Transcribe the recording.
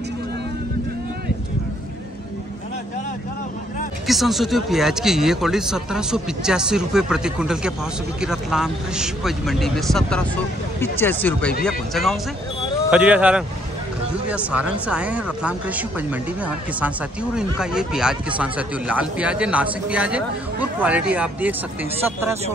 किसान साथियों, प्याज की ये क्वालिटी 1785 रुपये प्रति क्विंटल के भाव से बिकी रतलाम कृषि उपज मंडी में 1785 रुपये। भैया कौन सा गाँव से? खजुरिया सारंग। खजूरिया सारंग से आए हैं रतलाम कृषि उपज मंडी में हमारे किसान साथी। और इनका ये प्याज किसान साथियों लाल प्याज है, नासिक प्याज है और क्वालिटी आप देख सकते हैं 1700।